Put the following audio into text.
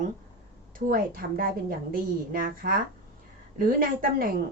2 ถ้วยทำได้เป็นอย่างดีนะคะ หรือในตำแหน่ง